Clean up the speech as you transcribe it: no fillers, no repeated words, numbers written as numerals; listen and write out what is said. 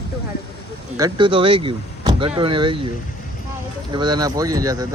ગટ્ટુ તો વહી ગયું, ગટ્ટુ ને વહી ગયું, એ બધાના પહોંચી ગયા છે.